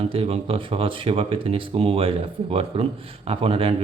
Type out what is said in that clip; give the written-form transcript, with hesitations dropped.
এবং সহজ সেবা পেতে নেসকো মোবাইল অ্যাপ ব্যবহার করুন। আপনার অ্যান্ড্রয়েড।